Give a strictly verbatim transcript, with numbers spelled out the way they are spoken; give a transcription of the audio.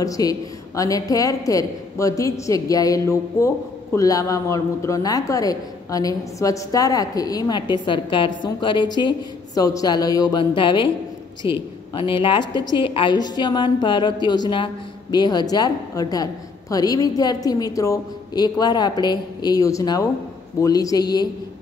છે અને ઠેર ઠેર બધી જ જગ્યાએ લોકો ખુલ્લામાં મળમૂત્ર ના કરે અને સ્વચ્છતા રાખે એ માટે સરકાર શું કરે છે? શૌચાલયો બંધાવે છે. અને લાસ્ટ છે આયુષ્યમાન ભારત યોજના બે હજાર અઢાર. ફરી વિદ્યાર્થી મિત્રો, એકવાર આપણે એ યોજનાઓ બોલી જઈએ.